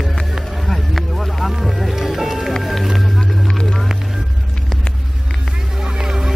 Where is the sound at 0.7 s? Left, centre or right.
Centre.